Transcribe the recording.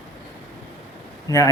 Nga.